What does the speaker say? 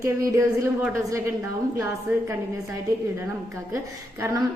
വീഡിയോസിലും ഫോട്ടോസിലൊക്കെ ഉണ്ടാവും. Glass continuous ആയിട്ട് ഇടണം ഇക്കാക്ക്. കാരണം.